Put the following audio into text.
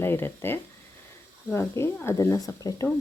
ಇರುತ್ತೆ. ಹಾಗಾಗಿ ಅದನ್ನು ಸಪ್ರೇಟು.